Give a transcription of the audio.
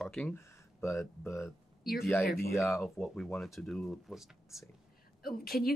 Shocking, but the idea of what we wanted to do was the same. Can you